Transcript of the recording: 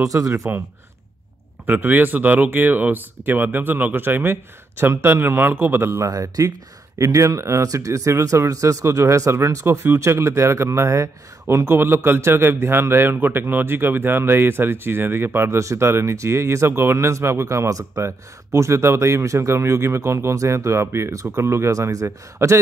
Process reform, प्रक्रिया सुधारों के माध्यम से नौकरशाही में क्षमता निर्माण को बदलना है। ठीक, Indian civil services को जो है सर्वेंट्स को फ्यूचर के लिए तैयार करना है, उनको मतलब कल्चर का भी ध्यान रहे, उनको टेक्नोलॉजी का भी ध्यान रहे, ये सारी चीज़ें। देखिए पारदर्शिता रहनी चाहिए, ये सब गवर्नेंस में आपको काम आ सकता है। पूछ लेता बताइए मिशन कर्मयोगी में कौन कौन से हैं, तो आप ये इसको कर लोगे आसानी से। अच्छा।